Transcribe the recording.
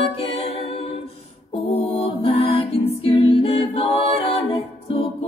Og vegen skulle vara lett å gå.